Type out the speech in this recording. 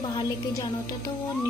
बाहर लेके जाना होता है तो वो।